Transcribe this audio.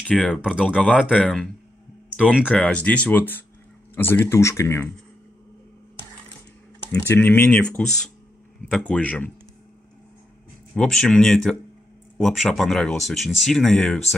Продолговатая, тонкая, а здесь вот завитушками. Но тем не менее вкус такой же. В общем, мне эта лапша понравилась очень сильно. Я ее